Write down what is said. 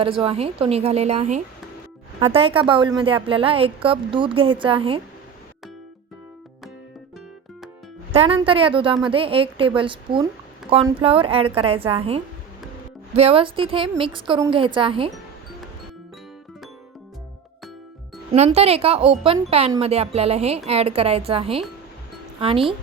जो आहे तो निघालेला आहे. आता एका बाउलमध्ये आपल्याला 1 कप दूध घ्यायचं आहे. त्यानंतर या दुधामध्ये 1 tablespoon cornflour add करायचा आहे. व्यवस्थित हे मिक्स करून घ्यायचं आहे. नंतर एका ओपन पॅनमध्ये आपल्याला हे ॲड करायचं आहे आणि